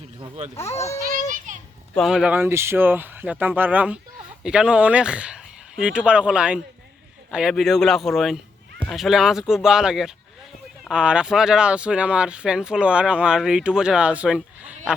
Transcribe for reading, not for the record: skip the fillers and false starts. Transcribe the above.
পানের বাগান দৃশ্য দেখতাম পারলাম। এখানেও অনেক ইউটিউবার অকল আইন, আইয়া ভিডিওগুলা করইন। আসলে আমার কাছে খুব ভালা লাগে। আর আপনারা যারা আছইন আমার ফ্যান ফলোয়ার, আমার ইউটিউবও যারা আছইন,